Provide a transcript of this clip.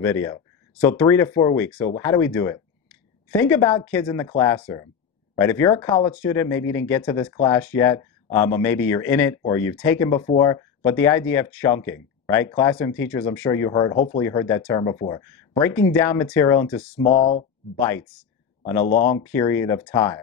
Video. So 3 to 4 weeks. So how do we do it? Think about kids in the classroom, right? If you're a college student, maybe you didn't get to this class yet, or maybe you're in it or you've taken before, but the idea of chunking, right? Classroom teachers, I'm sure you heard, hopefully you heard that term before. Breaking down material into small bites on a long period of time.